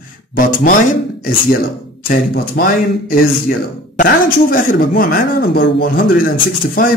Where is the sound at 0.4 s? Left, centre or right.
Left.